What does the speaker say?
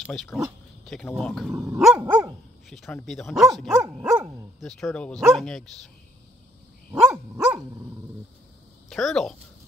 Spice Girl taking a walk. She's trying to be the huntress again. This turtle was laying eggs. Turtle!